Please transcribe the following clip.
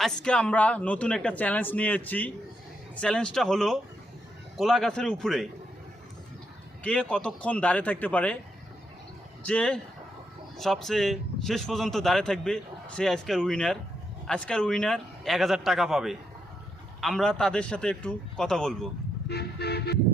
আজকে আমরা নতুন একটা চ্যালেঞ্জ নিয়েছি। চ্যালেঞ্জটা হলো কলা গাছের উপরে কে কতক্ষণ দাঁড়িয়ে থাকতে পারে। যে সবচেয়ে শেষ পর্যন্ত দাঁড়িয়ে থাকবে সে আজকের উইনার। আজকের উইনার 1000 টাকা পাবে। আমরা তাদের সাথে একটু কথা বলবো।